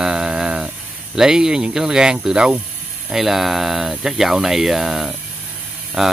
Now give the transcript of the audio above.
Lấy những cái gan từ đâu, hay là chắc dạo này.